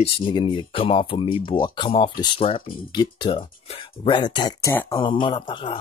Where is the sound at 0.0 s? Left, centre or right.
Centre.